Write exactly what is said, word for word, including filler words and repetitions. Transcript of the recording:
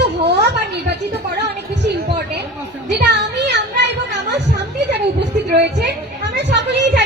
হওয়া বা নির্বাচিত করা অনেক বেশি ইম্পর্টেন্ট, যেটা আমি, আমরা এবং আমার সামনে যারা উপস্থিত রয়েছে, আমরা সকলেই জানি।